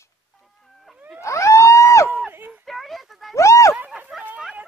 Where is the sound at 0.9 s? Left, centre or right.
Right.